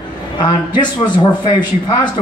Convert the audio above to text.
And this was her favorite. She passed